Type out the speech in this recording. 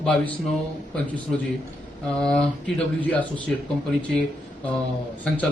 22/9/25 रोजी TWG associate कंपनीचे संचालक.